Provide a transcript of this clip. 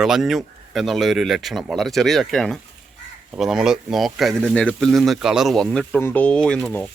വിളഞ്ഞു എന്നുള്ള ഒരു ലക്ഷണം. വളരെ ചെറിയ ചക്കയാണ്. അപ്പോൾ നമ്മൾ നോക്കാം, ഇതിന്റെ നെടുപ്പിൽ നിന്ന് കളർ വന്നിട്ടുണ്ടോ എന്ന് നോക്കാം.